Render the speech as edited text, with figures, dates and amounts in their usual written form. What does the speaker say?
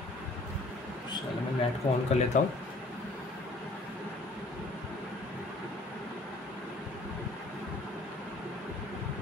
चलो मैं नेट को ऑन कर लेता हूँ।